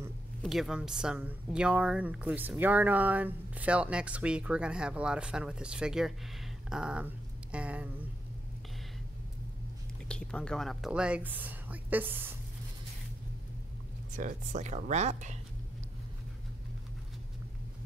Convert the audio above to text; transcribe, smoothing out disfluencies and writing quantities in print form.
Give them some yarn, glue some yarn on, felt next week. We're going to have a lot of fun with this figure. And I keep on going up the legs like this. So it's like a wrap.